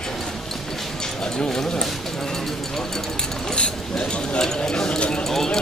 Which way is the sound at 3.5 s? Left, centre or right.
Left.